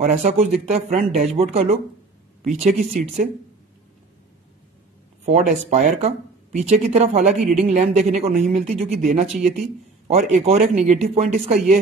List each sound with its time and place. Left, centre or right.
0.0 s speech: right
5.2 s speech: right